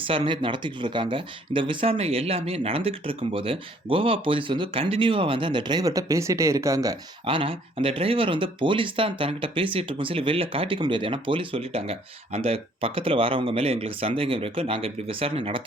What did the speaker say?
விசாரணை நடத்திக்கிட்டு இருக்காங்க. இந்த விசாரணை எல்லாமே நடந்துக்கிட்டு இருக்கும்போது கோவா போலீஸ் வந்து கண்டினியூவாக வந்து அந்த டிரைவர்கிட்ட பேசிகிட்டே இருக்காங்க. ஆனால் அந்த டிரைவர் வந்து போலீஸ் தான் தன்கிட்ட பேசிகிட்டு இருக்குன்னு சொல்லி வெளில காட்டிக்க முடியாது. ஏன்னா போலீஸ் சொல்லிட்டாங்க, அந்த பக்கத்தில் வரவங்க மேலே எங்களுக்கு சந்தேகம் இருக்குது, நாங்கள் இப்படி விசாரணை நடத்த.